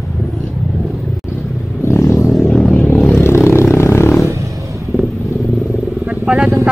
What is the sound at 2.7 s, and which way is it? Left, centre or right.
Vehicle, left.